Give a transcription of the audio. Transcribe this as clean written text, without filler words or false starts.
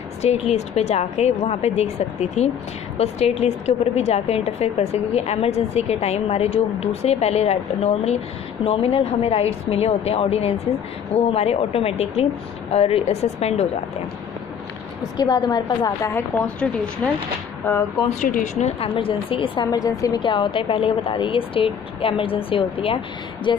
State list पे जाके वहाँ पे देख सकती थी, वो स्टेट लिस्ट के ऊपर भी जाके इंटरफेयर कर सकती, क्योंकि एमरजेंसी के टाइम हमारे जो दूसरे पहले नॉर्मल नॉमिनल हमें राइट्स मिले होते हैं ऑर्डिनेंसेस, वो हमारे ऑटोमेटिकली सस्पेंड हो जाते हैं। उसके बाद हमारे पास आता है कॉन्स्टिट्यूशनल एमरजेंसी। इस एमरजेंसी में क्या होता है, पहले ये बता दीजिए, स्टेट एमरजेंसी होती है। जैसे।